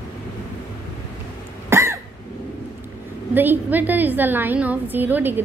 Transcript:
The equator is the line of 0 degree.